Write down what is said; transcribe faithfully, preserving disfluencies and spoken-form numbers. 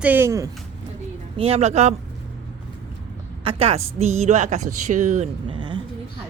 จริง เงียบแล้วก็อากาศดีด้วยอากาศสดชื่นนะ ทีนี้ขาย